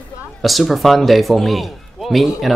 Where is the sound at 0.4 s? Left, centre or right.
Centre.